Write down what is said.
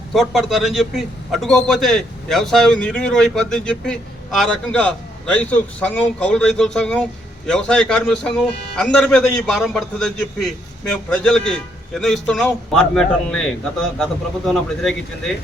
తోడ్పడతారని చెప్పి, అడ్డుకోకపోతే వ్యవసాయం నిర్వీర్యమైపోద్దని చెప్పి ఆ రకంగా రైతు సంఘం, కౌలు రైతుల సంఘం, వ్యవసాయ కార్మిక సంఘం అందరి మీద ఈ భారం పడుతుందని చెప్పి మేము ప్రజలకి విన్నవిస్తున్నాం. స్మార్ట్ మీటర్లని గత ప్రభుత్వం ఉన్నప్పుడు వ్యతిరేకించింది.